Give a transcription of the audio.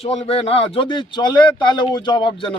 চলবে না। যদি চলে তাহলে ও জবাব যেন।